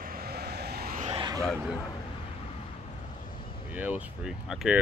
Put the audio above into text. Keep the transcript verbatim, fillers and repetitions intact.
But yeah, it was free. I carried.